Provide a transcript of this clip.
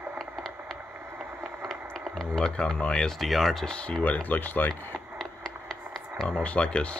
I'll look on my SDR to see what it looks like. Almost like a